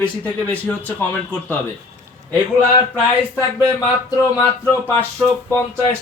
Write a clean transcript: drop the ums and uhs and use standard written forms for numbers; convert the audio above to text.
বেশি থেকে বেশি হচ্ছে কমেন্ট করতে হবে। এগুলার প্রাইস থাকবে মাত্র মাত্র 550।